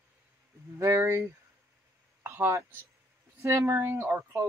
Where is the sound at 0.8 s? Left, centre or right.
Right.